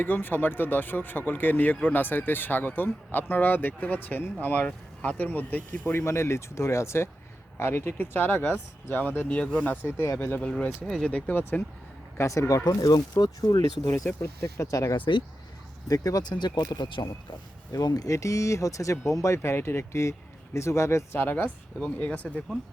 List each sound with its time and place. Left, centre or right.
0.0 s speech: left
5.9 s speech: left
10.8 s speech: centre
12.1 s speech: left
12.6 s speech: left
14.2 s speech: left
14.9 s speech: left
15.9 s speech: left
16.3 s speech: left
17.7 s speech: left
21.2 s speech: left